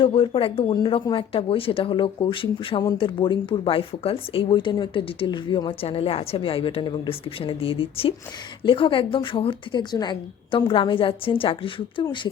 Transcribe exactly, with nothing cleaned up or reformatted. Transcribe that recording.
বইয়ের পর একদম অন্যরকম একটা বই, সেটা হলো কৌশিক সামন্তের বোরিংপুর বাইফোকালস। এই বইটা নিয়ে একটা ডিটেল রিভিউ আমার চ্যানেলে আছে, আমি I button এবং ডিসক্রিপশানে দিয়ে দিচ্ছি। লেখক একদম শহর থেকে একজন একদম গ্রামে যাচ্ছেন চাকরি সূত্রে এবং।